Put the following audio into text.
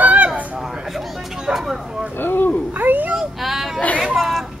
Oh. Are you? Grandpa.